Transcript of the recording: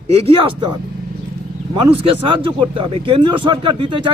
এগিয়ে আসতে হবে, মানুষকে সাহায্য করতে হবে। কেন্দ্রীয় সরকার দিতে চায়।